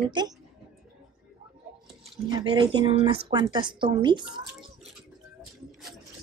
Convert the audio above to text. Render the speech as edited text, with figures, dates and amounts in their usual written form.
A ver, ahí tienen unas cuantas Tommy's.